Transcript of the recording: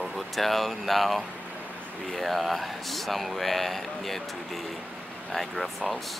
Hotel. Now we are somewhere near to the Niagara Falls.